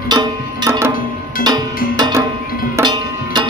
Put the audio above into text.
(no speech)